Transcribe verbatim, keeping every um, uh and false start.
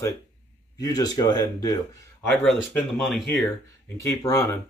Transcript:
it. You just go ahead and do. I'd rather spend the money here and keep running.